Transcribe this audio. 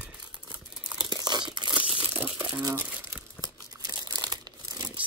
Let's take this stuff out.